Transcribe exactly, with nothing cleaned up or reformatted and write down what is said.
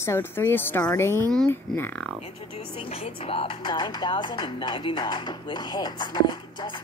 Episode three is starting now. Introducing Kidz Bop nine thousand ninety-nine with hits like Just.